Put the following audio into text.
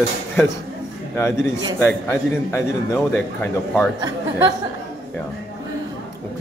Yeah, I didn't expect. I didn't know that kind of part. Yes. Yeah.